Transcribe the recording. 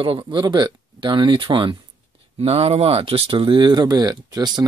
Little bit down in each one. Not a lot, just a little bit. Just enough.